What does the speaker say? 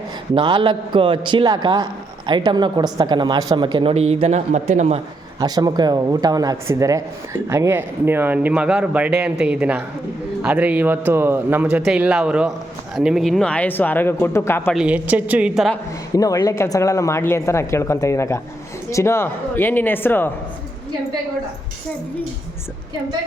ನಾಲ್ಕು ಚೀಲಾಕ ಐಟಮ್ನ ಕೊಡಿಸ್ತಕ್ಕ ನಮ್ಮ ಆಶ್ರಮಕ್ಕೆ. ನೋಡಿ, ಇದನ್ನು ಮತ್ತೆ ನಮ್ಮ ಆಶ್ರಮಕ್ಕೆ ಊಟವನ್ನು ಹಾಕ್ಸಿದ್ದಾರೆ. ಹಾಗೆ ನಿಮ್ಮ ಮಗ ಅವ್ರ ಬರ್ಡೇ ಅಂತೆ ಈ ದಿನ. ಆದರೆ ಇವತ್ತು ನಮ್ಮ ಜೊತೆ ಇಲ್ಲ ಅವರು. ನಿಮಗೆ ಇನ್ನೂ ಆಯಸ್ಸು ಆರೋಗ್ಯ ಕೊಟ್ಟು ಕಾಪಾಡಲಿ, ಹೆಚ್ಚೆಚ್ಚು ಈ ಥರ ಇನ್ನೂ ಒಳ್ಳೆ ಕೆಲಸಗಳನ್ನು ಮಾಡಲಿ ಅಂತ ನಾನು ಕೇಳ್ಕೊತಾ ಇದ್ದೀನಕ್ಕ. ಚಿನ್ನೋ, ಏನು ನಿನ್ನ ಹೆಸರು? ಕೆಂಪೇಗೌಡ.